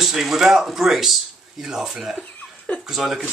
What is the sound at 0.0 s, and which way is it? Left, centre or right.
Speech, centre.